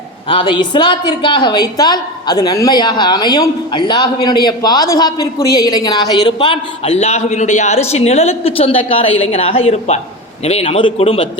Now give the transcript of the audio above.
அதை இஸ்லாத்திற்காக வைத்தால் அது நன்மையாக அமையும். அல்லாஹுவினுடைய பாதுகாப்பிற்குரிய இளைஞனாக இருப்பான். அல்லாஹுவினுடைய அரிசி நிழலுக்கு சொந்தக்கார இளைஞனாக இருப்பான். எனவே நமது குடும்பத்தை.